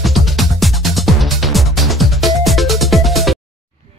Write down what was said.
(no speech)